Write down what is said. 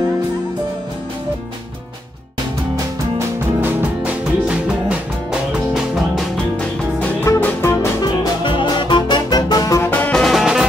Here she there, or is she climbing in the